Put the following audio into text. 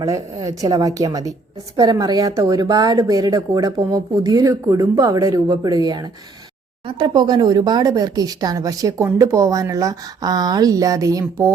ചിലവാക്കിയാൽ മതി. പരസ്പരം അറിയാത്ത ഒരുപാട് പേരുടെ കൂടെ പോകുമ്പോൾ പുതിയൊരു കുടുംബം അവിടെ രൂപപ്പെടുകയാണ്. യാത്ര പോകാൻ ഒരുപാട് പേർക്ക് ഇഷ്ടമാണ്. പക്ഷേ കൊണ്ടുപോകാനുള്ള ആളില്ലാതെയും.